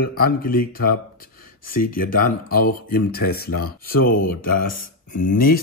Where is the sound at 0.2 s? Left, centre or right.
Left.